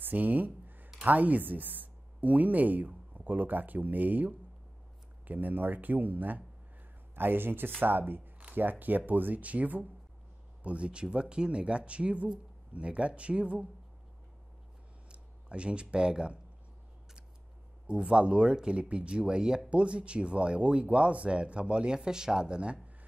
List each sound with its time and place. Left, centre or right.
0.0 s a sound: right
1.0 s speech: right
15.0 s speech: right
17.8 s speech: centre